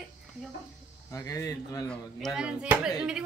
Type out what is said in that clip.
Ok, bueno. Me dijo.